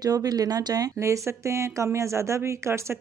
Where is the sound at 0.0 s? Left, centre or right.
Right.